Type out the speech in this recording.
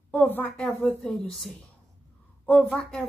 Over everything you see, over.